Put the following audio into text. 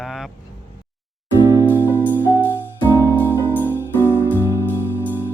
บ